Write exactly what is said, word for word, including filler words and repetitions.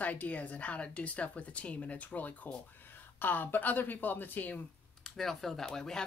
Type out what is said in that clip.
Ideas and how to do stuff with the team, and it's really cool. Uh, but other people on the team, they don't feel that way. We have